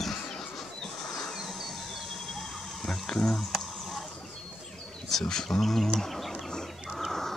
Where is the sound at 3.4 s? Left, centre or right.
Centre.